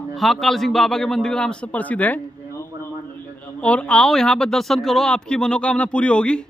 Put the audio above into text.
हाँ, काली सिंह बाबा के मंदिर के नाम से प्रसिद्ध है। और आओ यहाँ पर दर्शन करो, आपकी मनोकामना पूरी होगी।